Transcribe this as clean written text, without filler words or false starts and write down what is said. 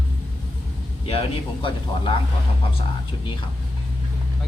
เดี๋ยวนี้ผมก็จะถอดล้างถอดทำความสะอาดชุดนี้ครับ